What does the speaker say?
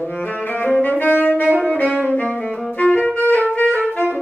(no speech)